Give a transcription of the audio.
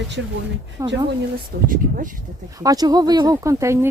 Червоний, червоні листочки, бачите такі? А чого ви його в контейнері?